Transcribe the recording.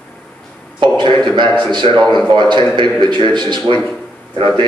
Paul turned to Max and said, I'll invite 10 people to church this week, and I dare